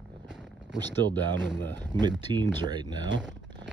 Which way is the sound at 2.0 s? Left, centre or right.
Centre.